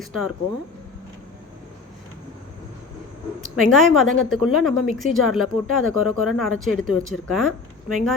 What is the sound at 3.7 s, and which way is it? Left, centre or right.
A woman's voice, centre.